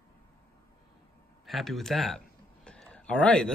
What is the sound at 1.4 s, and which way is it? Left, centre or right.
Speech, centre.